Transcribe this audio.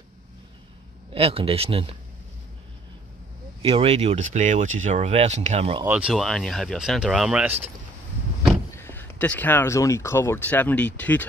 Air conditioning, your radio display, which is your reversing camera also, and you have your center armrest. This car has only covered 72.